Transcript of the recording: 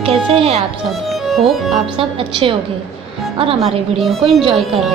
कैसे हैं आप सब? होप आप सब अच्छे होंगे और हमारे वीडियो को एंजॉय कर रहे।